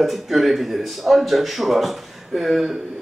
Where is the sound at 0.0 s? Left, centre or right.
Centre.